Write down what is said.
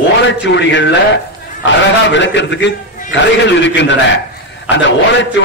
ஓலைச்சுவடிகள்ல அழகா விளக்கிறதுக்கு கதைகள் இருக்கின்றன. அந்த ஓலைச்சுவடி.